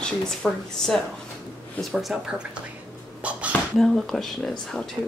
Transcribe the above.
She's free, so this works out perfectly. Now the question is how to